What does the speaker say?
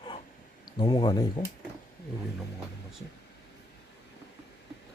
넘어가네, 이거? 왜 넘어가는 거지?